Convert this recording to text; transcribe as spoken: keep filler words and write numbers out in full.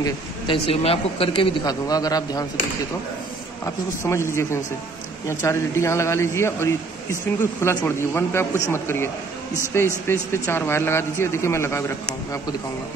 तो ऐसे मैं आपको करके भी दिखा दूंगा, अगर आप ध्यान से देखिए तो आप इसको समझ लीजिए। फिर से यहाँ चार L E D यहाँ लगा लीजिए और इस पिन को खुला छोड़ दीजिए, वन पे आप कुछ मत करिए। इस पे इस पे इस पे चार वायर लगा दीजिए। देखिए मैं लगा भी रखा हूँ, मैं आपको दिखाऊंगा।